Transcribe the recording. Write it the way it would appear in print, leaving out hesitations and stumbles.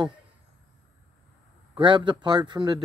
Grab the part from the